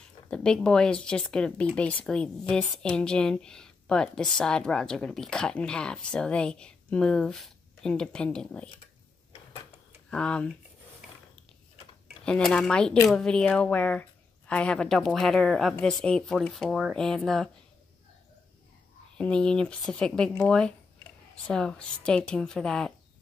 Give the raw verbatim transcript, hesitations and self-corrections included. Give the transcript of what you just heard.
The big boy is just gonna be basically this engine, but the side rods are gonna be cut in half so they move independently. Um, and then I might do a video where I have a double header of this eight forty-four and the and the Union Pacific Big Boy. So stay tuned for that.